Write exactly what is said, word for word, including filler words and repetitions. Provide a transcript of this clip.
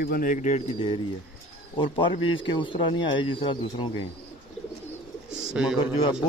तकरीबन एक डेढ़ की दे रही है और पर भी इसके उस तरह नहीं आए जिस तरह दूसरों के हैं, मगर जो है।